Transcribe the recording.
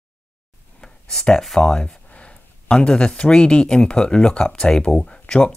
Step 5. Under the 3D input lookup table, drop